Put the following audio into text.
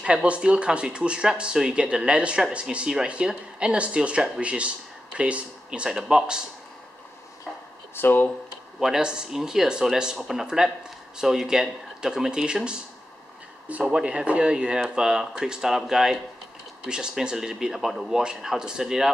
PebbleSteel comes with two straps, so you get the leather strap as you can see right here, and a steel strap which is placed inside the box. So what else is in here? So let's open the flap. So you get documentations. So what you have here, you have a quick startup guide which explains a little bit about the watch and how to set it up.